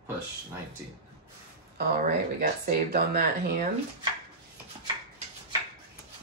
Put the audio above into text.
Push 19. All right, we got saved on that hand.